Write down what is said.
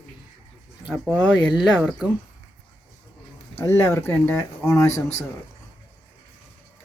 അപ്പോൾ എല്ലാവർക്കും എന്റെ ഓണാശംസകൾ.